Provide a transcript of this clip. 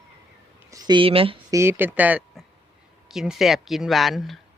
สีไหม สีเป็นตากินแซ่บกินหวาน